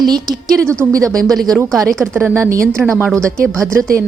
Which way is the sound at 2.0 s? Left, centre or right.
Right.